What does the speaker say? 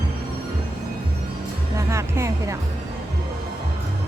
น่าฮักแฮงพี่น้อง